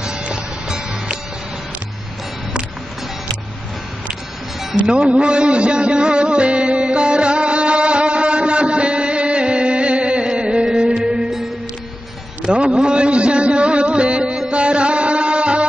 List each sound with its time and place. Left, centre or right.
0.0 s music: centre
4.7 s music: right
12.4 s a sound: centre
14.5 s music: right